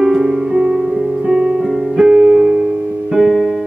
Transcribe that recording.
(no speech)